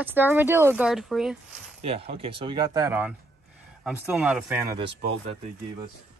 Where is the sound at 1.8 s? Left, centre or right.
Right.